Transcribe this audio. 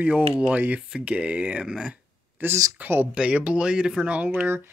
Real life game. This is called Beyblade, if you're not aware.